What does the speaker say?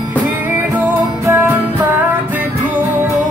Hidup dan matiku.